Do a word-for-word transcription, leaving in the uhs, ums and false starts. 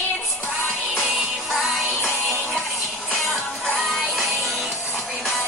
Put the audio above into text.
It's Friday, Friday, gotta get down on Friday. Everybody.